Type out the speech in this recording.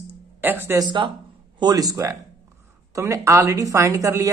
x dash का whole square. तो हमने ऑलरेडी फाइंड कर लिया।